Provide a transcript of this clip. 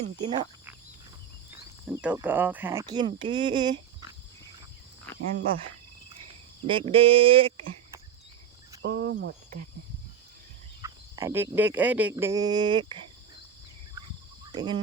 นติเนาะ ฝนตกก็ออกหากินติ แม่นบ่ เด็กๆ โอ้ มดกัด เด็กๆ เอ้ย เด็กๆ ตื่น